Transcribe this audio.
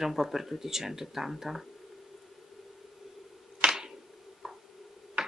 Un po' per tutti i 180.